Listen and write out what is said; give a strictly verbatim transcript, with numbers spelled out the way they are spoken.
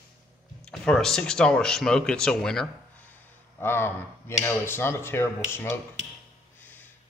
For a six dollar smoke, it's a winner. Um, you know, it's not a terrible smoke.